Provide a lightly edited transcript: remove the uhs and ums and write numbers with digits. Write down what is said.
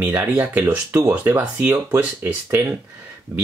Miraría que los tubos de vacío pues estén